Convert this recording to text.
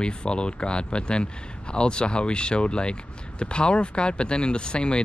We followed God, but then also how he showed like the power of God, but then in the same way.